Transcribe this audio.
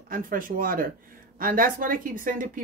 and fresh water. And that's what I keep saying to people.